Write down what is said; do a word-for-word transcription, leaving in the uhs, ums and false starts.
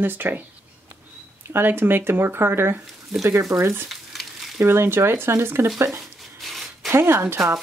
This tray. I like to make them work harder, the bigger birds. They really enjoy it, so I'm just gonna put hay on top.